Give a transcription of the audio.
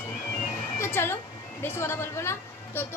তো চলো, বেশি কথা বলবো না। তো।